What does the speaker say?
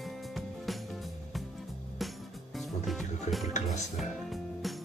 Смотрите, какая прекрасная.